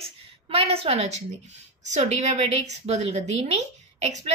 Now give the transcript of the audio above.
Minus 1 వచ్చింది. So DY by dx బదులుగా దీన్ని, ఎక్స్ ప్లస్.